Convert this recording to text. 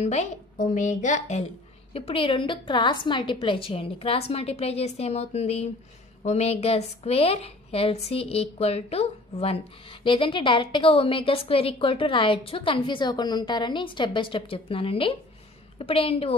By omega L. ఇప్పుడు ఈ రెండు క్రాస్ మల్టిప్లై చేయండి. క్రాస్ మల్టిప్లై చేస్తే ఏమవుతుంది? Omega square LC equal to 1. లేదంటే డైరెక్ట్గా omega square equal to రాయొచ్చు, కన్ఫ్యూజ్ అవ్వకుండా ఉంటారని step by step చెప్తున్నానండి. ఇప్పుడు ఏంటి?